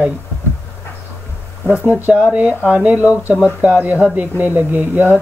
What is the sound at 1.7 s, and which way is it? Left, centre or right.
Speech, centre.